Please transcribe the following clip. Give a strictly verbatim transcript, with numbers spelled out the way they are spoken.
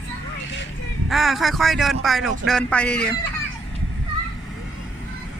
อ่า ค่อยๆเดินไปลูกเดินไปดีๆ